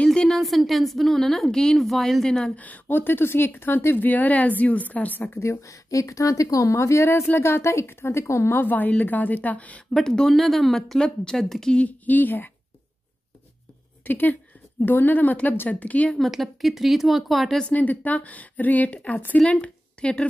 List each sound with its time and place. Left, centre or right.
0.0 s a sound: centre
0.4 s a woman's voice: centre
2.2 s speech: centre
2.5 s speech: left
5.3 s a woman's voice: left
8.7 s speech: left
9.9 s a woman's voice: centre
12.1 s speech: left
14.0 s speech: left
16.3 s a woman's voice: centre
17.6 s speech: left
19.6 s a sound: left